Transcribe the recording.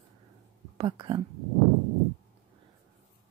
Bakın.